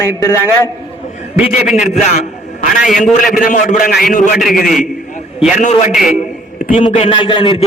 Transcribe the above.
நிறுத்துறாங்க, BJP நிறுத்துதான். ஆனா எங்க ஊர்ல எப்படி தான் ஓட்டு போடுறாங்க? 500 ஓட்டு இருக்குது, 200 ஓட்டு திமுக என்ன ஆட்களை நிறுத்தி.